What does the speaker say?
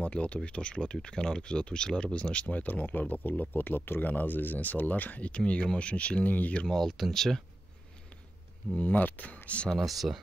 Hurmatli Otabek Toshpo'lat YouTube kanali kuzatuvchilari, bizni ijtimoiy tarmoqlarda qo'llab-quvvatlab turgan aziz insonlar, 2023-yilning 26 mart sanasi.